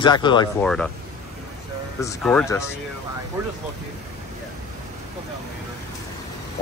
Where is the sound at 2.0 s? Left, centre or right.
Centre.